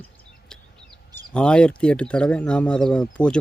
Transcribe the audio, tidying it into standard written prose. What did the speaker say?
1008 தடவை நாம் அதை பூஜை.